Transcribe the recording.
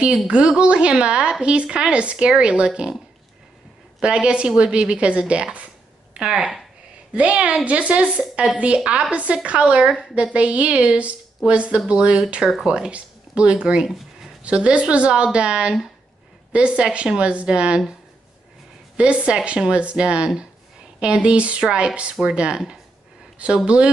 If you Google him up, he's kind of scary looking. But I guess he would be because of death. All right. Then, just as the opposite color that they used was the blue turquoise, blue-green. So this was all done. This section was done. This section was done. And these stripes were done. So blue,